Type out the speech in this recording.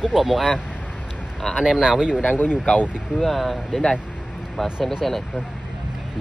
Quốc lộ 1A. Anh em nào ví dụ đang có nhu cầu thì cứ đến đây và xem cái xe này.